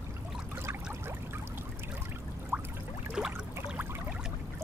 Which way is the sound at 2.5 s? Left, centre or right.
Right.